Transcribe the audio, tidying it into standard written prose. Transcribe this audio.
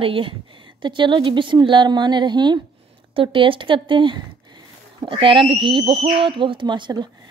रही है। तो चलो जी, बिस्मिल्लाहिर्रहमानिर्रहीम, तो टेस्ट करते हैं। तारा भी घी बहुत बहुत माशाल्लाह।